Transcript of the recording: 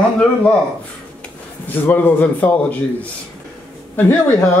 On Their Love. This is one of those anthologies. And here we have